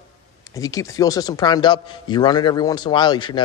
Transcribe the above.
If you keep the fuel system primed up, you run it every once in a while, you shouldn't have